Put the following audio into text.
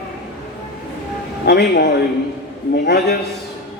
আমি মহারাজের।